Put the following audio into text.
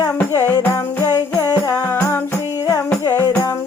Jai Ram Jai Jai Ram, Shri Ram Jai Ram.